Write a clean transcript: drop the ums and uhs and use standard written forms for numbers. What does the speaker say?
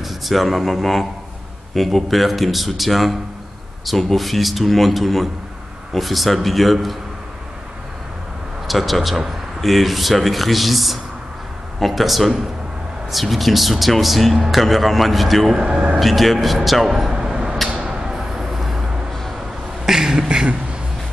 Petite sœur, ma maman, mon beau-père qui me soutient, son beau-fils, tout le monde, tout le monde. On fait ça, big up. Ciao, ciao, ciao. Et je suis avec Régis en personne, celui qui me soutient aussi, caméraman vidéo. Big up, ciao.